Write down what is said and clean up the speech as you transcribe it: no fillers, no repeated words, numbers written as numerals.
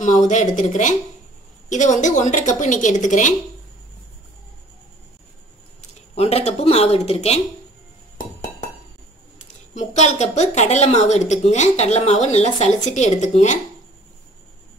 மாவு தான் எடுத்துருக்கிறேன். இது வந்து 1.5 கப்பு இன்னைக்கு எடுத்துக்கிறேன். 1.5 கப்பு மாவு எடுத்திருக்கேன். 3/4 கப்பு கடலை மாவு எடுத்துக்குங்க. கடலை மாவு நல்லா சலிச்சிட்டு எடுத்துக்குங்க.